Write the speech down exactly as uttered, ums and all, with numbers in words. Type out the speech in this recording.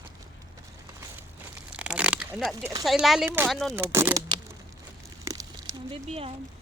Ano, di- sa ilalim mo, ano, no ba yun? Ang baby yan.